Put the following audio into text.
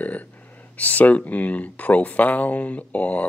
Certain profound or